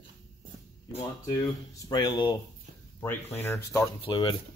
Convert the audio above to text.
You want to spray a little brake cleaner, starting fluid.